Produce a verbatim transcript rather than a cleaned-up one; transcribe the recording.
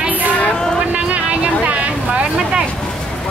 ពួកហ្នឹងឲ្យខ្ញុំតែមួយម៉ឺនមិនទេ។